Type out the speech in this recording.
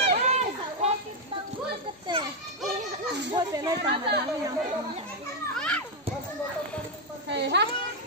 Hey, ha.